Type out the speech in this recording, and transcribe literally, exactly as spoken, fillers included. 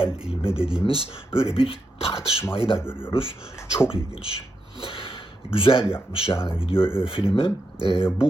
İlmi dediğimiz böyle bir tartışmayı da görüyoruz. Çok ilginç. Güzel yapmış yani video e, filmi. E, bu.